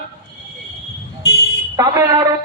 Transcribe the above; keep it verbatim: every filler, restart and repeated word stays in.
Tamil Nadu.